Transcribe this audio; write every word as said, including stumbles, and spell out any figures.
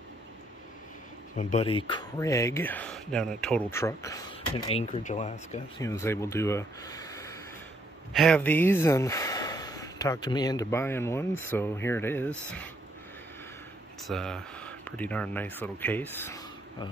My buddy Craig down at Total Truck in Anchorage, Alaska, he was able to uh, have these and talk to me into buying one, so here it is. It's a pretty darn nice little case.